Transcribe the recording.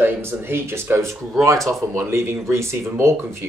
James, and he just goes right off on one, leaving Reece even more confused.